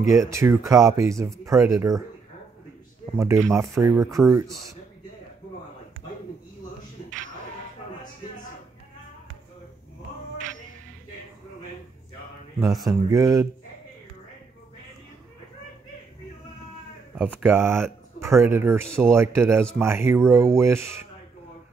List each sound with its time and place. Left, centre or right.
0.1 s speech: centre
3.2 s speech: centre
12.8 s speech: centre
17.2 s speech: centre